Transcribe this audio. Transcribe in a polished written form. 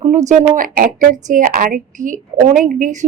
এগুলো যেন একটার চেয়ে আরেকটি অনেক বেশি।